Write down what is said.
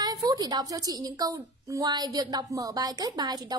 2 phút thì đọc cho chị những câu, ngoài việc đọc mở bài kết bài thì đọc.